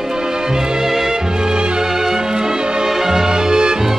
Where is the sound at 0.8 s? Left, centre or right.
Centre.